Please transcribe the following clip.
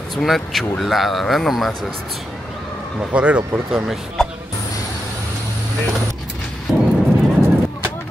Es una chulada, vean nomás esto. Mejor aeropuerto de México.